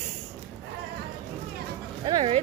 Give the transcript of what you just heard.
I know, right?